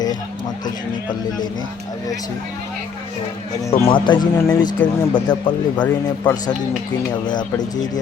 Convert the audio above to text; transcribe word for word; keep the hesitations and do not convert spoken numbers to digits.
માતાજીની પલ્લી લઈને આવ્યા છીએ. તો માતાજીને નૈવેદ્ય કરીને બધા પલ્લી ભરીને પ્રસાદી મૂકીને હવે આપણે જઈ રહ્યા.